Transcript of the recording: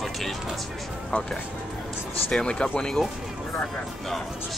Occasion, that's for sure. Okay. Stanley Cup winning goal? No.